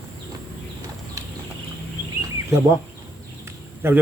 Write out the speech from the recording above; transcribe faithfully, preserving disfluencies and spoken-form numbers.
แซ่บบ่